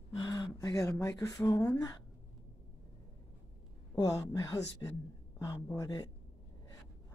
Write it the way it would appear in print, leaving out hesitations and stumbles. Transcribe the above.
I got a microphone. Well, my husband bought it.